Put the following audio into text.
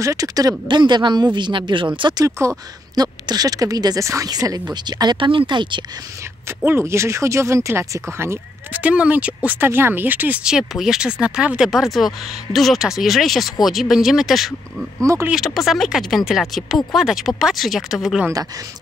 Rzeczy, które będę Wam mówić na bieżąco, tylko no, troszeczkę wyjdę ze swoich zaległości. Ale pamiętajcie, w ulu, jeżeli chodzi o wentylację, kochani, w tym momencie ustawiamy, jeszcze jest ciepło, jeszcze jest naprawdę bardzo dużo czasu. Jeżeli się schłodzi, będziemy też mogli jeszcze pozamykać wentylację, poukładać, popatrzeć, jak to wygląda.